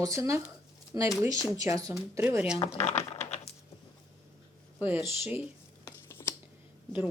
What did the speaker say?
Відносинах найближчим часом. Три варіанти. Перший, другий.